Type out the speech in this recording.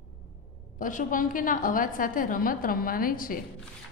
પશુ પંખીના અવાજ સાથે રમત રમવાની છે.